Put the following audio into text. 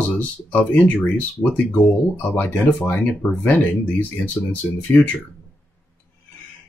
Of injuries with the goal of identifying and preventing these incidents in the future.